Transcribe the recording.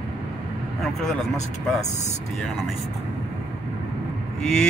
Bueno, creo de las más equipadas que llegan a México. Y